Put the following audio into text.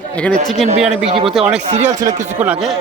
এখানে চিকেন বিরিয়ানি বিক্রি করতে অনেক সিরিয়াল ছিল কিছুক্ষণ আগে।